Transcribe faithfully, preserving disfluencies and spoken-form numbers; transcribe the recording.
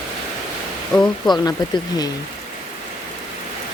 โอ้พวกนั้นไปตึกแห.